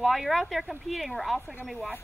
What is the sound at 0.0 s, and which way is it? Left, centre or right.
Speech, centre.